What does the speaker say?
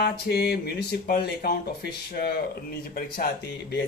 છે municipal account ઓફિસની જે પરીક્ષા હતી બે.